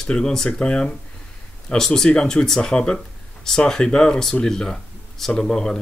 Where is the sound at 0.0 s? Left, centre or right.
Centre.